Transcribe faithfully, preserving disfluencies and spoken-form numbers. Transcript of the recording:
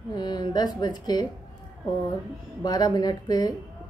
दस बज के और बारह मिनट पे।